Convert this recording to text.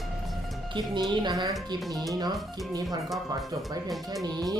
คลิปนี้นะฮะคลิปนี้เนาะคลิปนี้พรก็ขอจบไว้เพียงแค่นี้